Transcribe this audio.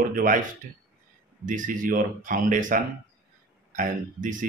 Joist, this is your foundation and this